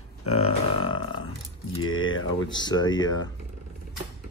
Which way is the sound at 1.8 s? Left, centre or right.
Left.